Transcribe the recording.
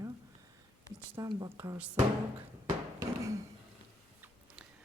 İçten bakarsak.